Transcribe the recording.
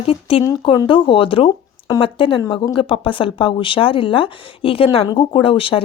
ತಿನ್ಕೊಂಡು ಹೋದರು. ಮತ್ತು ನನ್ನ ಮಗುಂಗೆ ಪಾಪ ಸ್ವಲ್ಪ ಹುಷಾರಿಲ್ಲ, ಈಗ ನನಗೂ ಕೂಡ ಹುಷಾರಿಲ್ಲ.